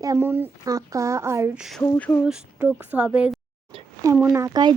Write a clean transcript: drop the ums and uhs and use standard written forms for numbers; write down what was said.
এমন আঁকা আর সরু সরু স্ট্রোকস হবে, এমন আঁকাই।